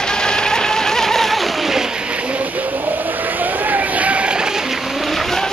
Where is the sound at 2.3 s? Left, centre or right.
Right.